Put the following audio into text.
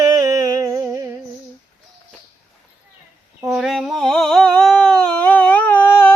ওরে।